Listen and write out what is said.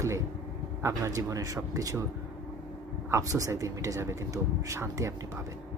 আপনার জীবনের সব কিছু আফসোস একদিন মিটে যাবে, কিন্তু শান্তি আপনি পাবেন।